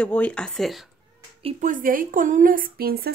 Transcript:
Voy a hacer. Y pues de ahí con unas pinzas.